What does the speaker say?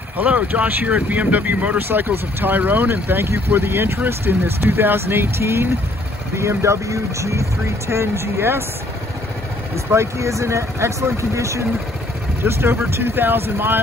Hello, Josh here at BMW Motorcycles of Tyrone, and thank you for the interest in this 2018 BMW G310 GS. This bike is in excellent condition, just over 2,000 miles.